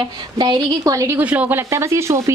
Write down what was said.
Diary की quality कुछ लोगों को लगता है बस ये शो।